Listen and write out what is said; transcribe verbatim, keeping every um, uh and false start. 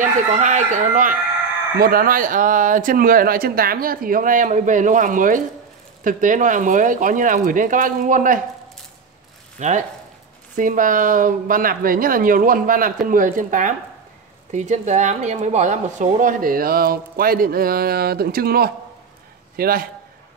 Em sẽ có hai cái loại, một là loại uh, trên mười, loại trên tám nhá. Thì hôm nay em mới về lô hàng mới, thực tế lô hàng mới có như nào gửi đến các bác luôn đây. Đấy, xin van nạp về rất là nhiều luôn, van nạp trên mười, trên tám. Thì trên tám thì em mới bỏ ra một số thôi để uh, quay điện uh, tượng trưng thôi. Thì đây.